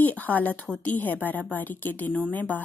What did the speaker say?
हालत होती है बर्फबारी के दिनों में।